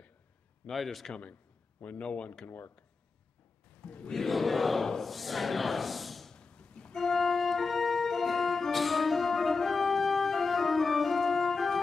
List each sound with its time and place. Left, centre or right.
0.7 s speech: centre
1.8 s speech: left
3.8 s speech: centre
4.1 s a sound: centre
6.3 s a sound: centre
7.0 s organ: centre